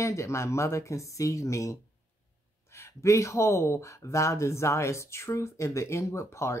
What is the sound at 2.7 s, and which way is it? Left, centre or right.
Speech, left.